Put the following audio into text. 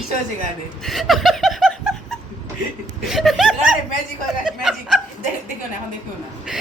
হয়েছে এখানে। এখানে ম্যাজিক হয়ে গেছে, ম্যাজিক। দেখিও না এখন, দেখিও না।